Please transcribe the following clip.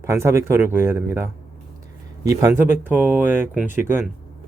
반사 벡터를 구해야 됩니다. 이 반사 벡터의 공식은